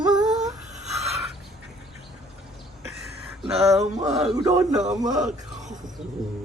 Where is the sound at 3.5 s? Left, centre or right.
Centre.